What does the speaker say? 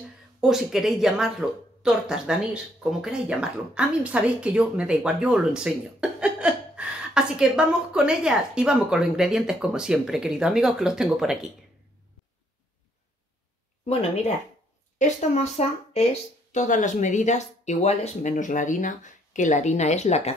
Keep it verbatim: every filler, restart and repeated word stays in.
o si queréis llamarlo tortas de anís, como queráis llamarlo. A mí sabéis que yo me da igual, yo os lo enseño. Así que vamos con ellas y vamos con los ingredientes como siempre, queridos amigos, que los tengo por aquí. Bueno, mirad, esta masa es todas las medidas iguales menos la harina, que la harina es la que